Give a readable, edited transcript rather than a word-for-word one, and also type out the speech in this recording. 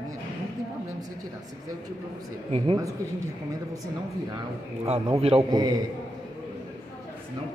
Não tem problema você tirar, se quiser eu tiro pra você. Uhum. Mas o que a gente recomenda é você não virar o corpo. Ah, não virar o corpo. É, senão.